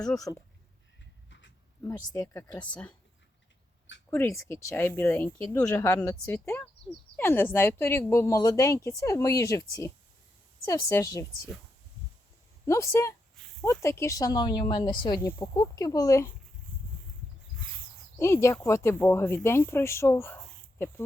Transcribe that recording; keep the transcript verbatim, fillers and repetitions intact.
Щоб бачите, яка краса. Курильський чай біленький, дуже гарно цвіте. Я не знаю, торік був молоденький, це мої живці. Це все з живців. Ну, все. От такі, шановні, у мене сьогодні покупки були. І дякувати Богові, день пройшов, тепло.